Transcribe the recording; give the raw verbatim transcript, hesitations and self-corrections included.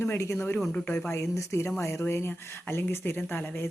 മേടിക്കുന്നവരും ഉണ്ട് കേട്ടോ. വയറിന് സ്ഥിരം വയറുവേദന അല്ലെങ്കിൽ സ്ഥിരം തലവേദന.